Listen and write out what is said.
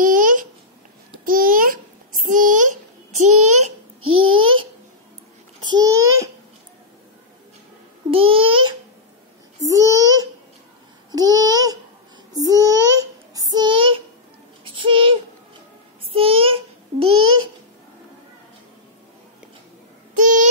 T C G E T D Z D Z C C C D T.